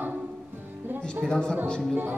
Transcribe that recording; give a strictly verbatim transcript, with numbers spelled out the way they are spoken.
Esperanza posible para.